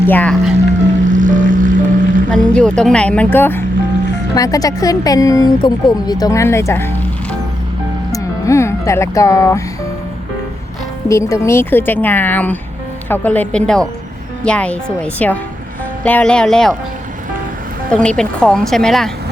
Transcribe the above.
หญ้า มันอยู่ตรงไหนมันก็จะขึ้นเป็นกลุ่มๆอยู่ตรงนั้นเลยจ้ะ แต่ละกอ ดินตรงนี้คือจะงาม เขาก็เลยเป็นดอกใหญ่สวยเชียว แล้วแล้วแล้ว ตรงนี้เป็นคลองใช่ไหมล่ะ